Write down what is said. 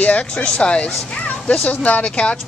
Exercise. This is not a couch.